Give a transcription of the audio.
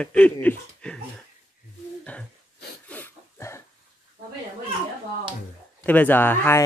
Thế bây giờ hai.